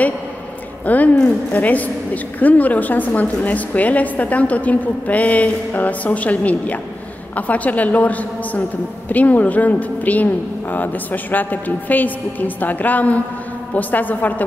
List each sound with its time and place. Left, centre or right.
0.8 s a woman's voice: left